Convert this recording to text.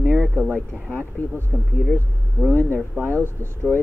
America like to hack people's computers, ruin their files, destroy